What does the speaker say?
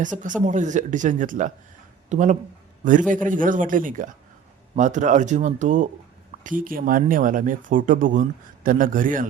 असं कसं मोठा डिसिजन घेतला? तुम्हाला व्हेरीफाय करायची गरज वाटली नाही का? मात्र अर्जुन म्हणतो, ठीक आहे, मान्य मला, मी फोटो बघून त्यांना घरी आणलं.